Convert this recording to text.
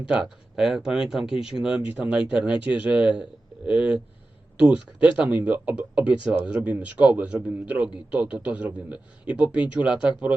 Tak, tak jak pamiętam, kiedyś sięgnąłem gdzieś tam na internecie, że Tusk też tam im obiecywał, zrobimy szkołę, zrobimy drogi, to zrobimy. I po 5 latach po